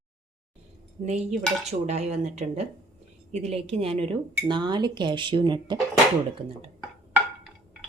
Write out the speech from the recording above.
നെയ്യ് ഇവിടെ ചൂടായി വന്നിട്ടുണ്ട്. ഇതിലേക്ക് ഞാനൊരു 4 കാഷ്യൂ നട്ട് ഇട്ട് കൊടുക്കുന്നുണ്ട്.